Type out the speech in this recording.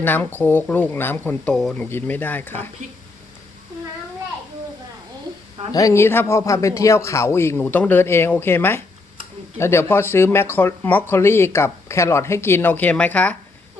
น้ำโค้กลูกน้ำคนโตหนูกินไม่ได้ค่ะ น้ำพริก น้ำแหละอยู่ไหน แล้วอย่างนี้ถ้าพ่อพาไปเที่ยวเขาอีกหนูต้องเดินเองโอเคไหม แล้วเดี๋ยวพ่อซื้อแมคมอคโคลี่กับแครอทให้กินโอเคไหมคะ